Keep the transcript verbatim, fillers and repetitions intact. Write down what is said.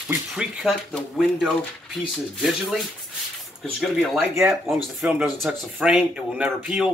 We pre-cut the window pieces digitally because there's gonna be a light gap. As long as the film doesn't touch the frame, it will never peel.